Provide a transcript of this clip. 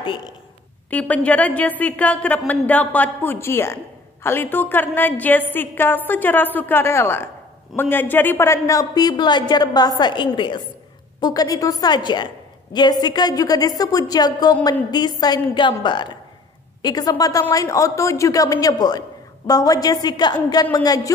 Di penjara, Jessica kerap mendapat pujian. Hal itu karena Jessica secara sukarela mengajari para napi belajar bahasa Inggris. Bukan itu saja, Jessica juga disebut jago mendesain gambar. Di kesempatan lain, Otto juga menyebut bahwa Jessica enggan mengajukan